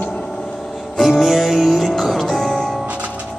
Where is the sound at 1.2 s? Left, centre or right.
Centre.